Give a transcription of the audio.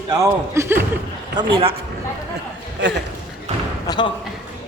เอา ทำนี่ละ เอา